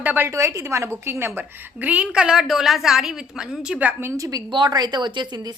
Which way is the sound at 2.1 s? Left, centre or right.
Centre.